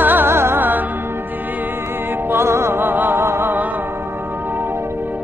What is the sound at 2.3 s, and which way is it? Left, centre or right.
Music, right.